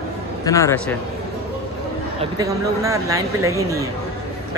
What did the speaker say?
इतना रश है। अभी तक हम लोग ना लाइन पे लगे नहीं है।